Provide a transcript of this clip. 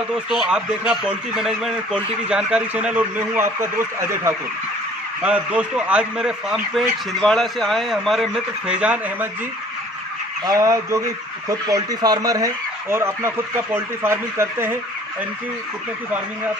दोस्तों, आप देख रहे हैं poultry management and poultry की जानकारी चैनल और मैं हूं आपका दोस्त अजय ठाकुर। दोस्तों, आज मेरे फार्म पे छिंदवाड़ा से आए हैं हमारे मित्र फैजान अहमद जी, जो कि खुद पोल्ट्री फार्मर हैं और अपना खुद का पोल्ट्री फार्मिंग करते हैं। इनकी कितने की फार्मिंग है?